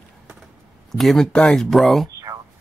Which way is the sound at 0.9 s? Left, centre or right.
Centre.